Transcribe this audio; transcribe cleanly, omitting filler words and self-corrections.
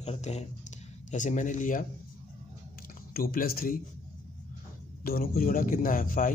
करते हैं। जैसे मैंने लिया 2 + 3, दोनों को जोड़ा कितना है 5।